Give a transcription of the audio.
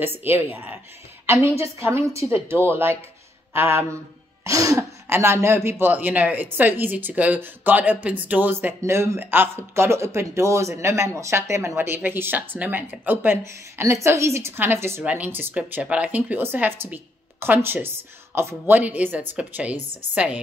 This area. And then just coming to the door, like, and I know people, you know, it's so easy to go, God opens doors that God will open doors and no man will shut them, and whatever he shuts, no man can open. And it's so easy to kind of just run into scripture. But I think we also have to be conscious of what it is that scripture is saying.